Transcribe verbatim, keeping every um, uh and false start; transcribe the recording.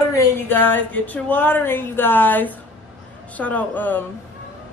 In, you guys. Get your water in, you guys. Shout out, um,